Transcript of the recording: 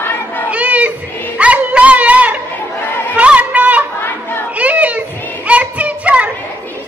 Is a lawyer. Fano is a teacher.